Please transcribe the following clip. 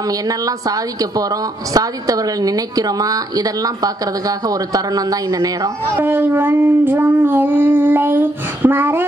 என்னெல்லாம் சாதிக்க போகிறோம், சாதித்தவர்கள் நினைக்கிறோமா, இதெல்லாம் பார்க்கறதுக்காக ஒரு தருணம் தான் இந்த நேரம். ஒன்றும் இல்லை. மறை.